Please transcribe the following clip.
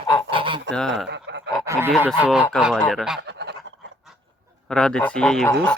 Да. Іди до свого кавалера. Ради цієї гуски.